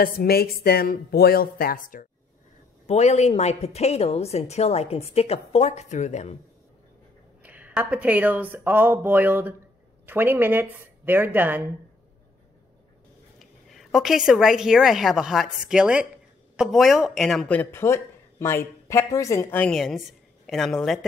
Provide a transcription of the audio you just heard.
Just makes them boil faster. Boiling my potatoes until I can stick a fork through them. Hot potatoes all boiled, 20 minutes, they're done. Okay, so right here I have a hot skillet to boil, and I'm going to put my peppers and onions, and I'm going to let